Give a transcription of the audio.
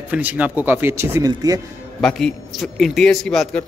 Finishing आपको काफ़ी अच्छी सी मिलती है। बाकी इंटीरियर्स की बात करता